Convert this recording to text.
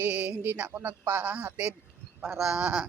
Hindi na ako nagpahatid para.